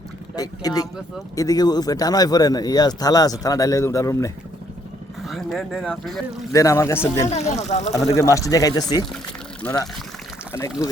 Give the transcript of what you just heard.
এদিকে টানাই পড়েন, ইয়া থালা আছে, থালা ডাইলে ডালুম নে। দেন আমার কাছে দেন, আপনাদেরকে মাছটি দেখাইতেছি। ওনারা অনেক।